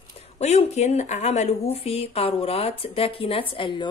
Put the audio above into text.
ويمكن عمله في قارورات داكنة اللون.